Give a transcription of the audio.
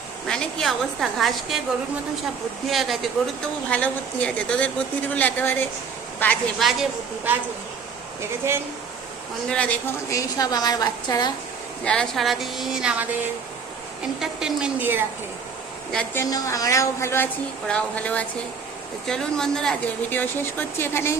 মানে কি অবস্থা, ঘাস খেয়ে গরুর মতন সব বুদ্ধি হয়ে গেছে। গরুর তবু ভালো বুদ্ধি আছে, তোদের বুদ্ধিগুলো একেবারে বাজে বাজে বুদ্ধি, বাজে। দেখেছেন বন্ধুরা, দেখুন এই সব আমার বাচ্চারা, যারা সারাদিন আমাদের এন্টারটেনমেন্ট দিয়ে রাখে, যার জন্য আমরাও ভালো আছি, ওরাও ভালো আছে। তো চলুন বন্ধুরা, আজকের ভিডিও শেষ করছি এখানেই।